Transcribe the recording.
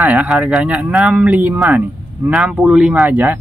Ya, harganya 65 nih. 65 aja.